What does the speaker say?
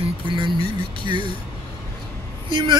Mpona miliki.